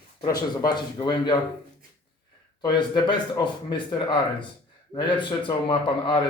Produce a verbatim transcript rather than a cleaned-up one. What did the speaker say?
Proszę zobaczyć gołębia. To jest the best of mister Arens. Najlepsze, co ma pan Arens.